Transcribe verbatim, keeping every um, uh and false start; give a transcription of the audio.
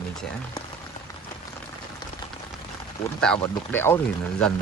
Mình sẽ uốn tạo và đục đẽo thì dần.